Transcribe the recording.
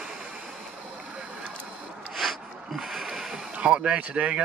Hot day today,